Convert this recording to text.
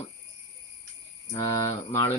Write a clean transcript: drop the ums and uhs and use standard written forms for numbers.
Malu.